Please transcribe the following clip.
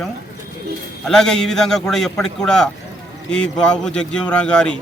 అలాగే ఈ విధంగా కూడా ఎప్పటికి కూడా ఈ బాబు జగ్జీవన్ రామ్ గారి.